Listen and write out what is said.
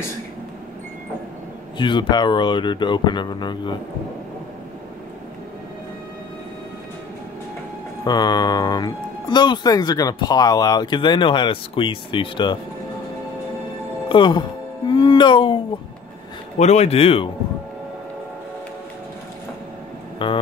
Use the power loader to open up an exit. Those things are gonna pile out because they know how to squeeze through stuff. Oh, no. What do I do?